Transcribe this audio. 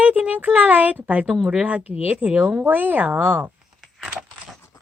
하이디는 클라라의 말동무를 하기 위해 데려온 거예요.